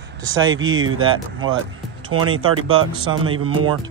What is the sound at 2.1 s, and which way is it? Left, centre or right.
Speech, right.